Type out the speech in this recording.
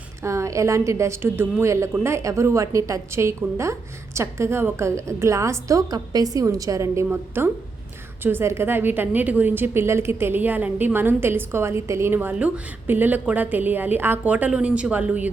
ఎలాంటి డస్ట్ దుమ్ము వెళ్లకుండా, ఎవరు వాటిని టచ్ చేయకుండా చక్కగా ఒక గ్లాస్తో కప్పేసి ఉంచారండి మొత్తం. చూసారు కదా, వీటన్నిటి గురించి పిల్లలకి తెలియాలండి. మనం తెలుసుకోవాలి, తెలియని వాళ్ళు పిల్లలకు కూడా తెలియాలి. ఆ కోటలో నుంచి వాళ్ళు.